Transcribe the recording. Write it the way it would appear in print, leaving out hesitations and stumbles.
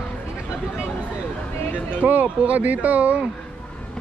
Ko, upo ka dito, oh.